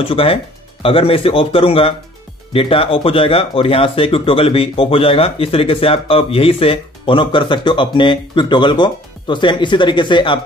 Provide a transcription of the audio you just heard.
हो चुका है। अगर मैं इसे ऑफ करूंगा डेटा ऑफ हो जाएगा और यहाँ से क्विक टॉगल भी ऑफ हो जाएगा। इस तरीके से आप अब यही से ऑन ऑफ कर सकते हो अपने क्विक टॉगल को। तो सेम इसी तरीके से आप।